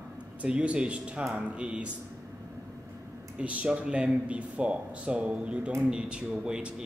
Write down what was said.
The usage time is shorter than before, so you don't need to wait.